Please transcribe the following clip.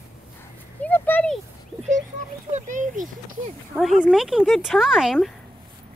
He's a buddy. He transformed into a baby. He can't talk. Well, he's making good time.